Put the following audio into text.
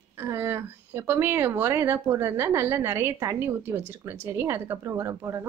எப்போவுமே உரம் எதாவது போடுறதுனா நல்லா நிறைய தண்ணி ஊற்றி வச்சுருக்கணும் செடி, அதுக்கப்புறம் உரம் போடணும்.